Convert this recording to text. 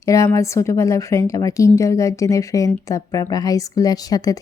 এরা আমার ছোটোবেলার ফ্রেন্ড, আমার কিন্ডার গার্ডেনের ফ্রেন্ড, তারপর আমরা হাই স্কুলে একসাথে।